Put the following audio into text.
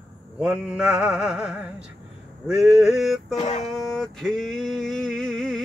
One night with the King.